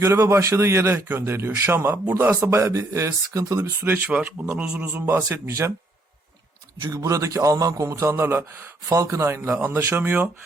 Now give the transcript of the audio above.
Göreve başladığı yere gönderiliyor, Şam'a. Burada aslında bayağı bir sıkıntılı bir süreç var. Bundan uzun uzun bahsetmeyeceğim. Çünkü buradaki Alman komutanlarla, Falkenhayn'la anlaşamıyor.